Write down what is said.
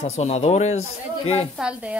Sazonadores, ¿qué? Sal de